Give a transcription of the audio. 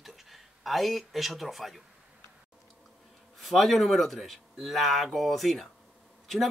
Ahí es otro fallo. Fallo número 3. La cocina. Si una